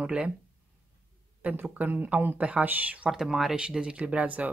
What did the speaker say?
Pentru că au un pH foarte mare și dezechilibrează.